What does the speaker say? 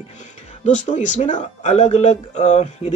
दोस्तों इसमें ना अलग अलग ये।